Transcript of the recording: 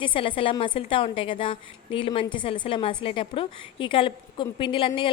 సలసల మసులుతూ ఉంటాయి కదా నీళ్ళు, మంచి సలసల మసిలేటప్పుడు ఈ పిండిలన్నీ.